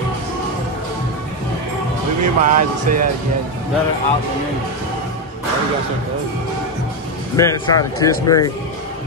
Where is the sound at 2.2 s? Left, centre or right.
Right.